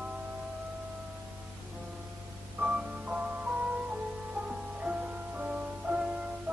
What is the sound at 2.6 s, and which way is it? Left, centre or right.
Music, centre.